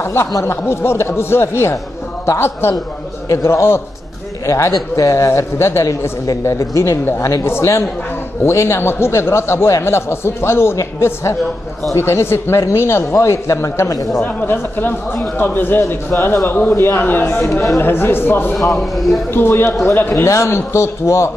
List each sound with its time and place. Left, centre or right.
0.0 s a man's voice: left
14.2 s speech: left
18.6 s speech: centre
19.3 s a man's voice: left